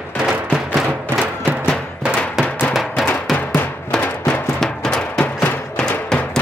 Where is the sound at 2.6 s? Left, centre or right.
Centre.